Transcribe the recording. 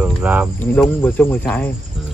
Làm. Đông vừa trông vừa chạy.